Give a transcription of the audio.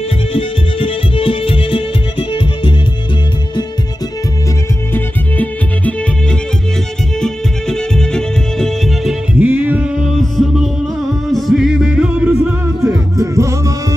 Ja sam Lola, svi me dobro znate, pa.